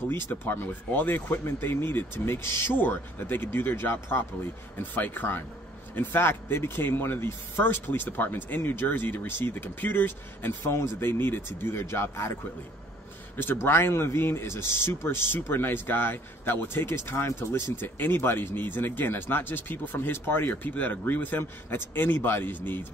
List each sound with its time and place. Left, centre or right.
0.1 s speech: left
13.4 s speech: left